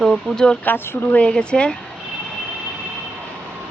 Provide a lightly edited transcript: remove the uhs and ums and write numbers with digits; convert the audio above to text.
তো পুজোর কাজ শুরু হয়ে গেছে।